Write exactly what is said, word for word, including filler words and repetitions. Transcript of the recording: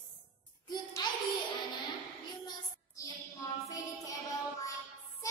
Good idea, Anna. You must eat more vegetables like.